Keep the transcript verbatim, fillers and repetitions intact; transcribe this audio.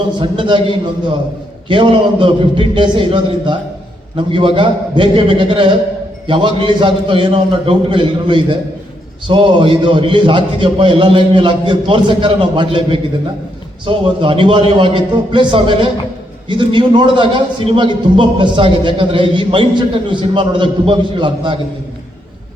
ಸಣ್ಣದಾಗಿ ಇನ್ನೊಂದು ಕೇವಲ ಒಂದು ಫಿಫ್ಟೀನ್ ಡೇಸೇ ಇರೋದ್ರಿಂದ ನಮ್ಗೆ ಇವಾಗ ಬೇಕೇ ಬೇಕಾದ್ರೆ ಯಾವಾಗ ರಿಲೀಸ್ ಆಗುತ್ತೋ ಏನೋ ಅನ್ನೋ ಡೌಟ್ಗಳು ಎಲ್ಲರಲ್ಲೂ ಇದೆ. ಸೊ ಇದು ರಿಲೀಸ್ ಆಗ್ತಿದೆಯಪ್ಪ, ಎಲ್ಲ ಲ್ಯಾಂಗ್ವೇಜ್ ಆಗ್ತಿದೆ, ತೋರ್ಸಕ್ಕಾರ ನಾವು ಮಾಡಲೇಬೇಕು ಇದನ್ನ. ಸೊ ಒಂದು ಅನಿವಾರ್ಯವಾಗಿತ್ತು. ಪ್ಲಸ್ ಆಮೇಲೆ ಇದು ನೀವು ನೋಡಿದಾಗ ಸಿನಿಮಾಗೆ ತುಂಬಾ ಪ್ಲಸ್ ಆಗುತ್ತೆ. ಯಾಕಂದ್ರೆ ಈ ಮೈಂಡ್ ಸೆಟ್ ನೀವು ಸಿನಿಮಾ ನೋಡಿದಾಗ ತುಂಬಾ ವಿಷಯಗಳು ಅರ್ಥ ಆಗುತ್ತೆ ನಿಮ್ಗೆ.